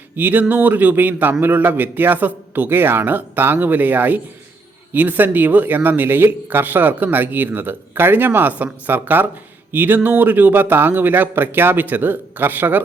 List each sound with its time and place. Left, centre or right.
0.2 s speech: right